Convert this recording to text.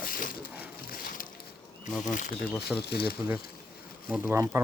নতুন সিটি বছরে তিলে ফুলের মধ্যে বাম্পার।